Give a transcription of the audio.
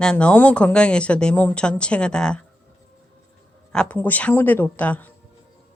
난 너무 건강해서 내 몸 전체가 다 아픈 곳이 한 군데도 없다.